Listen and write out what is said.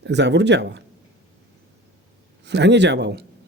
Zawór działa. A nie działał.